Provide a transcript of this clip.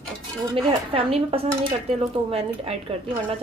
वो मेरे फैमिली में पसंद नहीं करते लोग, तो मैंने ऐड करती हूँ, वरना।